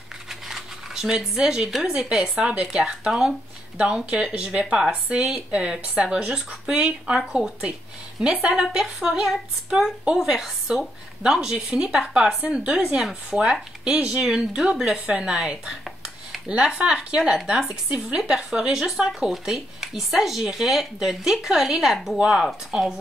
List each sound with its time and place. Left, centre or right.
0.3 s a sound: centre
1.8 s a woman's voice: centre
17.2 s a woman's voice: centre